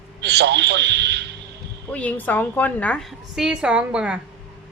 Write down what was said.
มีสองคน ผู้หญิงสองคนนะ42บ่ค่ะ